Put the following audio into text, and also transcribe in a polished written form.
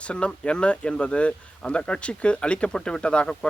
சின்னம் என்ன என்பது அந்த கட்சிக்கு அளிக்கப்பட்டு விட்டதாக.